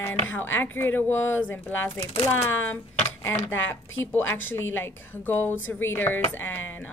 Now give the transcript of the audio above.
And how accurate it was and blah, blah, blah, and that people actually like go to readers and